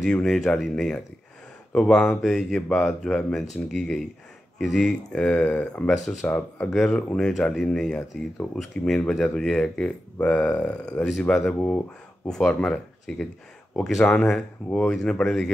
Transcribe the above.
जी उन्हें इटालियन नहीं आती। तो वहाँ पे ये बात जो है मेंशन की गई कि जी एम्बेसडर साहब, अगर उन्हें इटालियन नहीं आती तो उसकी मेन वजह तो ये है कि ज़ाहिर सी बात है वो फार्मर है, ठीक है जी, वो किसान है, वो इतने पढ़े लिखे।